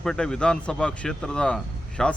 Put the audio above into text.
ಪೇಟೆ ವಿಧಾನಸಭಾ ಕ್ಷೇತ್ರದ ಶಾಸಕ.